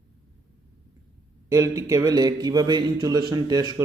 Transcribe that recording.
LT কেবলে কিভাবে insulation test.